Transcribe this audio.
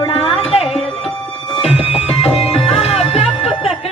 ಅಂತ ಹೇಳಿದೆ. ಆ ಬೆಪ್ಪು.